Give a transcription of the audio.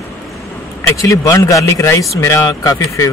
Actually burn garlic rice मेरा काफ़ी favourite.